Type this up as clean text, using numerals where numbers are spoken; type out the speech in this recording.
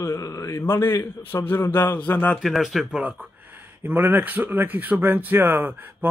Ima li, s obzirom da zanati nestaju polako, ima li nekih subvencija,